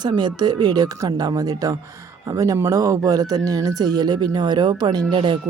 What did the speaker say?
സമയത്ത് വീഡിയോ ഒക്കെ കണ്ടാൽ മതി കേട്ടോ. അപ്പോൾ നമ്മൾ അതുപോലെ തന്നെയാണ് ചെയ്യൽ. പിന്നെ ഓരോ പണീന്റെ ഇടയിൽ.